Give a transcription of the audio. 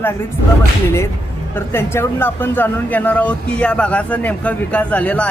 नागरिक सुद्धा बसलेले आहेत, तर त्यांच्याकडून आपण जाणून घेणार आहोत की या भागाचा नेमका विकास झालेला.